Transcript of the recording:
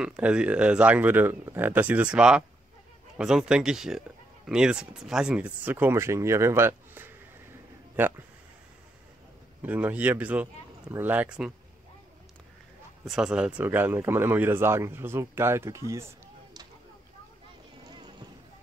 Sagen würde, dass sie das war. Aber sonst denke ich, nee, das weiß ich nicht, das ist so komisch irgendwie. Auf jeden Fall, ja. Wir sind noch hier ein bisschen am Relaxen. Das Wasser halt so geil, ne? Kann man immer wieder sagen. Das war so geil, Türkis.